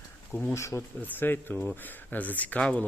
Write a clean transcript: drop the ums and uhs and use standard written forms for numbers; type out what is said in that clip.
Кому що цей, то зацікавило.